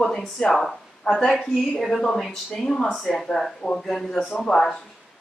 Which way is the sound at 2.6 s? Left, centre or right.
Centre.